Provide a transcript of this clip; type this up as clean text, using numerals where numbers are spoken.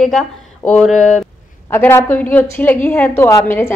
और अगर आपको वीडियो अच्छी लगी है तो आप मेरे चैनल।